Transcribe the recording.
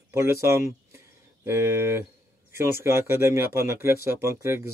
Polecam książkę Akademia Pana Kleksa. Pan Kleks.